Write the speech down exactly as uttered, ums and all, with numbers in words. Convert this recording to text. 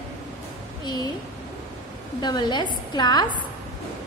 A double S class.